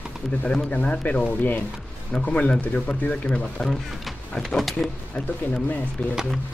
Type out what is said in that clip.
Intentaremos ganar, pero bien. No como en la anterior partida que me mataron al toque. Al toque nomás, perro.